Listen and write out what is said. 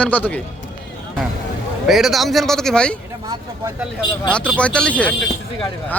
কত কি? হ্যাঁ ভাই, এটা দাম দেন কত কি ভাই? এটা মাত্র 45,000 ভাই। মাত্র 45-এ? 100 সিসি গাড়ি ভাই।